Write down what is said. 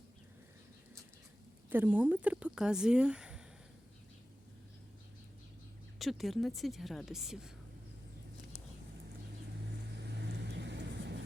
Термометр показує 14 градусів.